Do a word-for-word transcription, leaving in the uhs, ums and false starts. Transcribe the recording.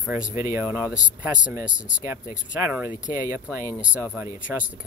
First video, and all this pessimists and skeptics, which I don't really care, you're playing yourself out of your trust account.